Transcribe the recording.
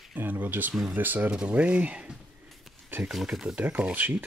And we'll just move this out of the way. Take a look at the decal sheet.